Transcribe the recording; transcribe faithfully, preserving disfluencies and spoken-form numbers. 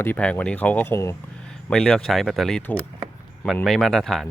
ที่แพงกว่านี้เขาก็คง ไม่เลือกใช้แบตเตอรี่ถูก มันไม่มาตรฐาน